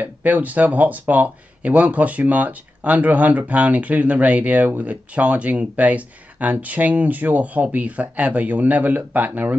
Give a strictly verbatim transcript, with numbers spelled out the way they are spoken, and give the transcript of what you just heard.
Build yourself a hotspot. It won't cost you much, under a hundred pounds, including the radio with a charging base, and change your hobby forever. You'll never look back. Now,